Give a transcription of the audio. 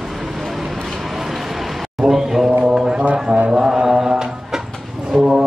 Buddho bhagavā.